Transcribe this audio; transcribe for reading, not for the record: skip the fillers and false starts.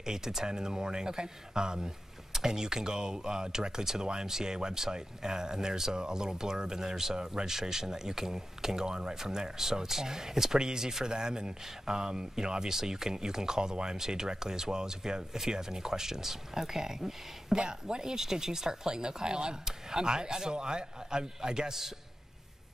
8 to 10 in the morning. Okay. And you can go directly to the YMCA website, and there's a little blurb, and there's a registration that you can go on right from there. So it's pretty easy for them, and you know, obviously you can call the YMCA directly as well as if you have any questions. Okay. Now, what age did you start playing though, Kyle? I guess.